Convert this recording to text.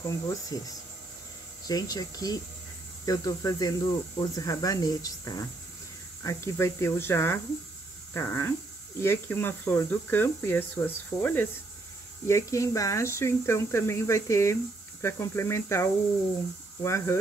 Com vocês. Gente, aqui eu tô fazendo os rabanetes, tá? Aqui vai ter o jarro, tá? E aqui uma flor do campo e as suas folhas. E aqui embaixo, então, também vai ter, pra complementar o arranjo.